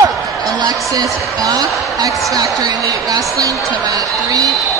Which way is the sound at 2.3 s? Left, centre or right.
Right.